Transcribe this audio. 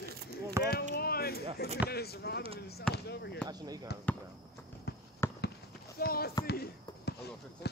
Yeah, one. Yeah. Dennis Rodman himself is over here. Actually, no, you can have it now. Saucy. I'll go 15.